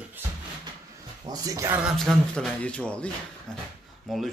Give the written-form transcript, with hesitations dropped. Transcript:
Hozir sekin arg'amchilar nuqtalarni yechib oldik. Mana mollar.